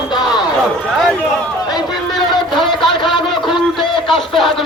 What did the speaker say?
এই দিল্লি রোডের ধারে কারখানাগুলো খুলতে কাস্তে হাত।